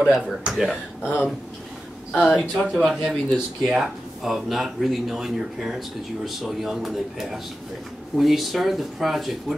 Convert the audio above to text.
Whatever. Yeah. You talked about having this gap of not really knowing your parents because you were so young when they passed. When you started the project, what